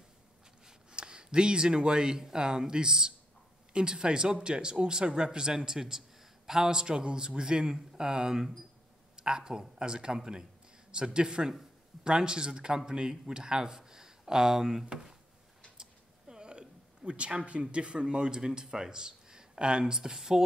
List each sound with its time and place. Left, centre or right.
0.7 s speech: right
15.8 s a sound: centre
17.5 s speech: right